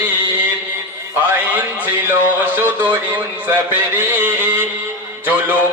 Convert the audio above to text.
আইন ছিল শুধু ইনসাফেরই, জুলুম।